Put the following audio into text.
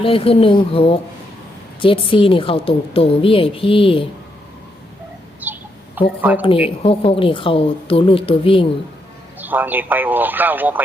เลยคือ 16 74 นี่เข้าตรงๆ VIP 66 นี่ 66 นี่เข้าตัวรูดตัววิ่ง วันนี้ไปออกลาวบ่ไป